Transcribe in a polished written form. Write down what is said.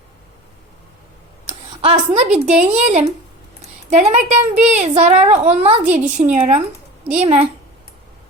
Aslında bir deneyelim. Denemekten bir zararı olmaz diye düşünüyorum. Değil mi?